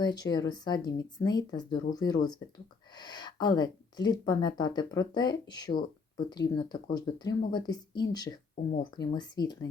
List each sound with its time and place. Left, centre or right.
0.0 s speech: centre